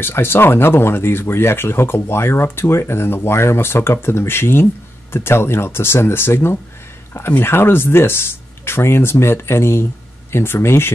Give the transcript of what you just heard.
I saw another one of these where you actually hook a wire up to it, and then the wire must hook up to the machine to tell, you know, to send the signal. I mean, how does this transmit any information?